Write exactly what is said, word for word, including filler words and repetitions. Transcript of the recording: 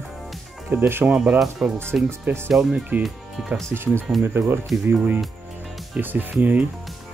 Quero deixar um abraço para você, em especial, né, que, que tá assistindo nesse momento agora, que viu aí esse fim aí.